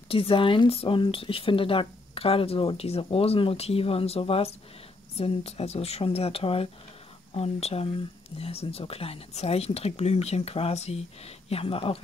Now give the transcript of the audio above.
Designs und ich finde da gerade so diese Rosenmotive und sowas sind also schon sehr toll. Und das sind so kleine Zeichentrickblümchen quasi. Hier haben wir auch